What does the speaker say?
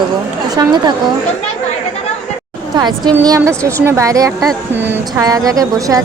দেবো, তো সঙ্গে থাকো। তো আইসক্রিম নিয়ে আমরা স্টেশনের বাইরে একটা ছায়া জায়গায় বসে আছি।